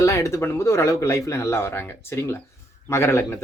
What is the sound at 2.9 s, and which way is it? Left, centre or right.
Speech, left.